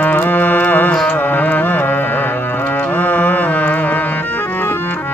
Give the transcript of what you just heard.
(no speech)